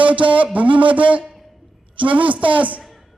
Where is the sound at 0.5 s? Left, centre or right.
Right.